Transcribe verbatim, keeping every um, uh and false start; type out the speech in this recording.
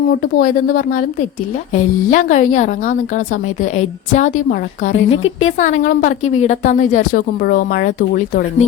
അങ്ങോട്ട് പോയതെന്ന് പറഞ്ഞാലും തെറ്റില്ല. എല്ലാം കഴിഞ്ഞ് ഇറങ്ങാൻ നിൽക്കുന്ന സമയത്ത് എജ്ജാതി മഴക്കാറ്. പിന്നെ കിട്ടിയ സാധനങ്ങളും പറക്കി വീടെത്താന്ന് വിചാരിച്ചു നോക്കുമ്പോഴോ മഴ തൂളി തുടങ്ങി.